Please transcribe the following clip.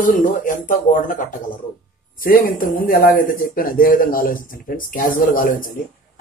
రోజుల్లో ఎంత గోడను కట్టగలరు? సేమ్ ఇంతకు ముందు ఎలాగైతే చెప్పాను అదే విధంగా ఆలోచించండి ఫ్రెండ్స్, క్యాజువల్గా ఆలోచించండి.